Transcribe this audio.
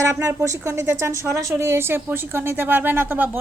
আপনার প্রশিক্ষণ নিতে চান, সরাসরি এসে প্রশিক্ষণ নিতে পারবেন অথবা।